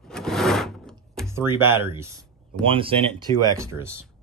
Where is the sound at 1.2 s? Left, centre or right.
Centre.